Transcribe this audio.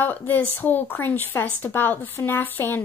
This whole cringe fest about the FNAF fan.